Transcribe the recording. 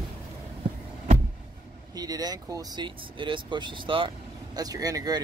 Heated and cooled seats. It is push to start. That's your integrated.